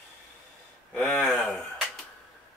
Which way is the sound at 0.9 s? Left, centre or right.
Left.